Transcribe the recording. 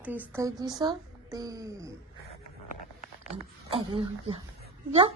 30 થઈ ગઈ છે તે. અરે યા.